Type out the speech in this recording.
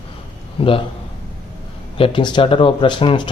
ഇതാ getting started operation.